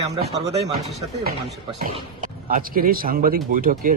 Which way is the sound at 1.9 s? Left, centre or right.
Right.